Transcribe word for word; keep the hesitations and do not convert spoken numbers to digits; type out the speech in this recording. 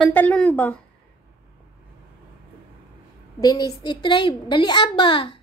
Pantalon ba? Then is i-try dali ba?